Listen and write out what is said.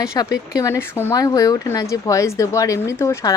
সাপেক্ষে মানে সময় হয়ে ওঠে না যে ভয়েস দেবো। আর এমনিতেও সারা।